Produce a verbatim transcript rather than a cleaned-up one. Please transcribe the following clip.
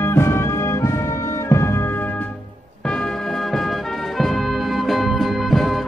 (no speech)